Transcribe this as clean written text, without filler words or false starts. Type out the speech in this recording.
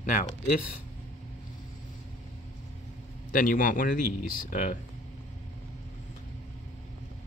Now, if then you want one of these.